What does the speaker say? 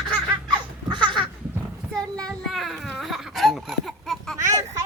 สมน้ำหน้า มาใคร